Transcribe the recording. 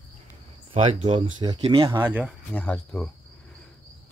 Faz dó, não sei. Aqui minha rádio, ó. Minha rádio tô.